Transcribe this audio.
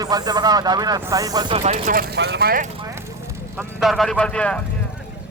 पलते बघा, डावीनं साई पलतो, साई सोबत बलमा आहे. सुंदर गाडी पलते.